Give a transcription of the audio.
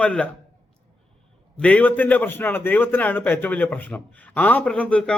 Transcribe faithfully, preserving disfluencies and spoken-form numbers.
ദൈവത്തിന്റെ പ്രശ്നമാണ്. ദൈവത്തിനാണ് ഇപ്പം ഏറ്റവും വലിയ പ്രശ്നം. ആ പ്രശ്നം തീർക്കാൻ.